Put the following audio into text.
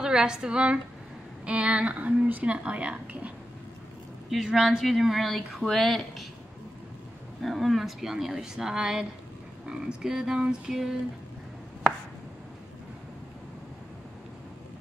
The rest of them, and I'm just gonna, oh yeah, okay. Just run through them really quick. That one must be on the other side. That one's good, that one's good.